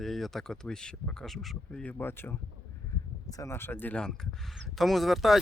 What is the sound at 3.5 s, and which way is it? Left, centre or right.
Speech, left.